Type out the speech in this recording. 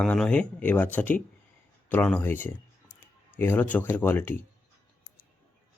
ভাঙানো হয়ে এই বাচ্চাটি তোলানো হয়েছে। এ হলো চোখের কোয়ালিটি।